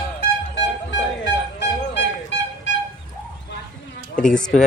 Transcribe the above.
এদিকে স্পিকার।